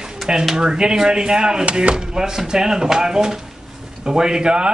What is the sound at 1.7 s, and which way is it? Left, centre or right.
Speech, right.